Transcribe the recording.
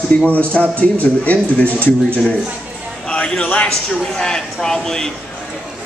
To be one of those top teams in Division II Region 8. You know, last year we had probably